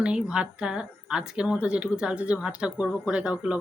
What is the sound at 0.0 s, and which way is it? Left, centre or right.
A woman's voice, centre.